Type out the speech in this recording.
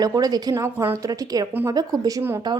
ভালো করে দেখে নাও ঘনত্বটা ঠিক এরকম হবে, খুব বেশি মোটাও।